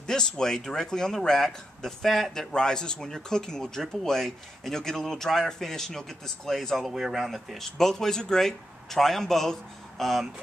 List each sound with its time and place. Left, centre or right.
0.0 s speech: centre
2.5 s speech: centre
6.9 s speech: centre
7.5 s speech: centre